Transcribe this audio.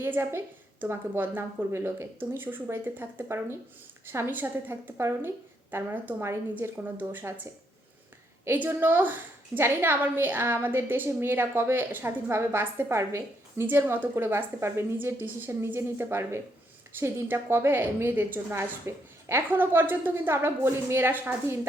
যাবে, তোমাকে বদনাম করবে লোকে। তুমি শ্বশুরবাড়িতে থাকতে পারোনি, স্বামীর সাথে থাকতে পারোনি, তার মানে তোমারই নিজের কোনো দোষ আছে। এই জন্য জানি না আমার মেয়ে, আমাদের দেশে মেয়েরা কবে স্বাধীনভাবে বাঁচতে পারবে, নিজের মতো করে বাঁচতে পারবে, নিজের ডিসিশন নিজে নিতে পারবে, সেই দিনটা কবে মেয়েদের জন্য আসবে। এখনও পর্যন্ত কিন্তু আমরা বলি মেয়েরা স্বাধীন।